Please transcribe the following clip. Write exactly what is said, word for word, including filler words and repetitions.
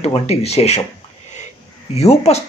విశేషం. యూప.